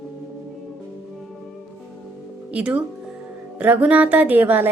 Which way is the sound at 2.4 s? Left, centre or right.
Centre.